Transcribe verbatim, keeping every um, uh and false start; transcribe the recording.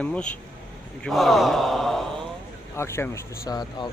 Temmuz Cuma günü akşamüstü saat altı.